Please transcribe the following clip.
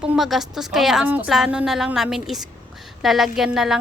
Pong magastos, kaya ang magastos na. Plano na lang namin is lalagyan na lang.